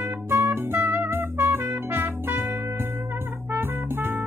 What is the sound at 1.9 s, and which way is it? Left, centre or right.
Music, right.